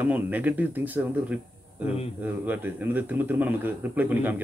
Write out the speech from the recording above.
நம்ம நெகட்டிவ் திங்ஸை வந்து என்னது திரும்ப திரும்ப நமக்கு ரிப்ளை பண்ணி காமிக்கிற.